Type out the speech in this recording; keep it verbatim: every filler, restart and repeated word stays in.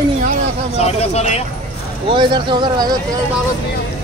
नहीं यार, ऐसा साढ़े दस वाले वो इधर से उधर तेल डालो।